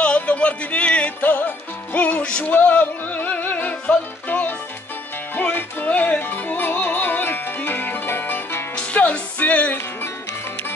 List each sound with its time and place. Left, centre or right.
0.0 s music: centre; by 8.6 s left
8.7 s music: left